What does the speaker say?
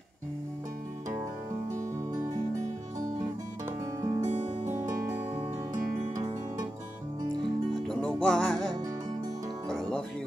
I don't know why, but I love you.